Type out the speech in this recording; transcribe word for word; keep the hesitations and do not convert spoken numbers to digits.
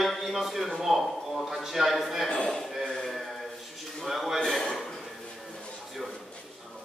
言いますけれども、立ち会いですね、えー、主審の矢声で、えー、立つように。あの